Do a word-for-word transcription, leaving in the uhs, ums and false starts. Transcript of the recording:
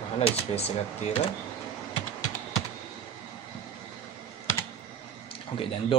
ගහලා ස්පේස් එකක් තියලා. ඕකේ, දැන්.